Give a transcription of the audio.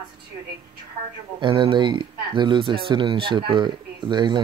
And then they lose their citizenship or the alien.